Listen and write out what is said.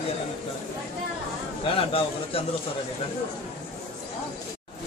ఒకరు వచ్చి అందరూ వస్తారండి.